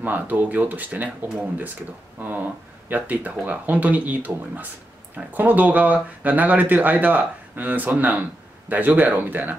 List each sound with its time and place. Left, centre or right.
0.0 s speech: right